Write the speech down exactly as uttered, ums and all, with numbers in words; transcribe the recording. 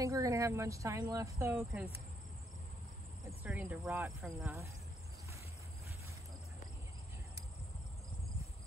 Think we're gonna have much time left though, because it's starting to rot from the.